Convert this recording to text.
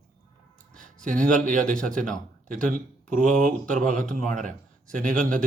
Senegal या देशाचे नाव तेथील पूर्व व उत्तर भागातून वाहणाऱ्या सेनेगल नदी.